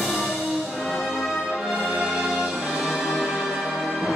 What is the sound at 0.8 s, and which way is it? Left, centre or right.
Brass instrument, centre.